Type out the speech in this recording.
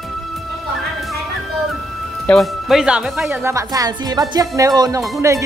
Em còn ăn được hai bát cơm. Ôi, bây giờ mới phát hiện ra bạn Sai Si bắt chiếc neon xong cũng lên.